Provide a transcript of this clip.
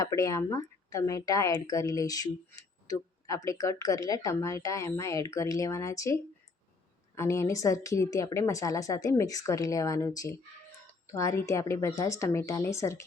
આપણે આમાં ટમેટાં એડ કરી લઈશું. તો આપણે કટ કરેલા ટમેટાં એમાં એડ કરી લેવાના છે અને એને સરખી રીતે આપણે મસાલા સાથે મિક્સ કરી લેવાનું છે. તો આ રીતે આપણે બધા જ ટમેટાને સરખી.